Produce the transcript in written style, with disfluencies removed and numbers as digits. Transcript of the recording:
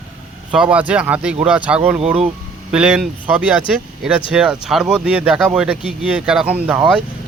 সব আছে, হাতি, ঘোড়া, ছাগল, গরু, প্লেন সবই আছে। এটা ছাড়বো, দিয়ে দেখাবো এটা কী কী কীরকম হয়।